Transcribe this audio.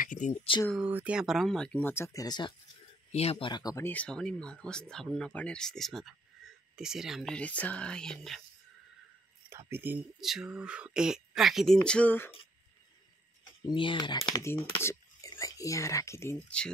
राखिदिन्छु। त्यहाँबाट पनि अलिक मजाको थियो रहेछ, यहाँबाटको पनि यसमा पनि मल होस् थप्नु नपर्ने रहेछ त्यसमा त, त्यसै राम्रो रहेछ। यहाँनिर थपिदिन्छु, ए राखिदिन्छु, यहाँ राखिदिन्छु, यसलाई यहाँ राखिदिन्छु।